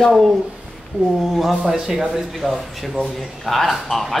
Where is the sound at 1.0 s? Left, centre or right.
Right.